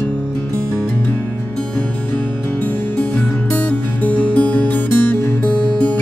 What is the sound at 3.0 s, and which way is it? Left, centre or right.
Music, centre.